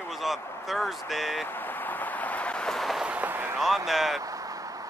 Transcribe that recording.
It was on Thursday, and on that